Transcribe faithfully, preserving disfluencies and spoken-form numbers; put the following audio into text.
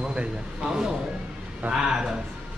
Vấn đề gì? Pháo nổ. À rồi.